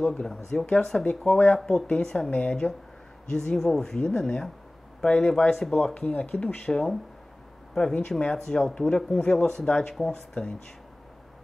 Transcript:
Eu quero saber qual é a potência média desenvolvida, né, para elevar esse bloquinho aqui do chão para 20 metros de altura com velocidade constante.